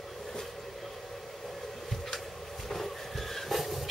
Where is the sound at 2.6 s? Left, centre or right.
Centre.